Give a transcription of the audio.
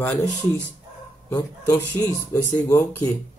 A x. Né? Então, x vai ser igual ao quê?